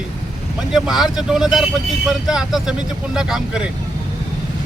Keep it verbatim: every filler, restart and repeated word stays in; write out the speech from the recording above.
म्हणजे मार्च दोन हजार पंचवीस पर्यंत आता समिती पुन्हा काम करेल.